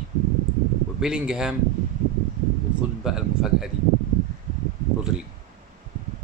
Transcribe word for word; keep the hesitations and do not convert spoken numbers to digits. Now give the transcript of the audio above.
وبيلينجهام، وخد بقى المفاجأة دي، رودريجو.